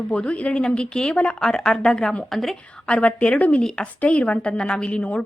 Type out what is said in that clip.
ಇದರಲ್ಲಿ ನಮಗೆ ಕೇವಲ ಅರ್ಧ ಗ್ರಾಮು ಅಂದರೆ 62 ಮಿಲಿ ಅಷ್ಟೇ ಇರುವಂಥದ್ದನ್ನ ನಾವಿಲ್ಲಿ.